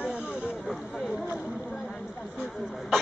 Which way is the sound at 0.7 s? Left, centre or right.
Centre.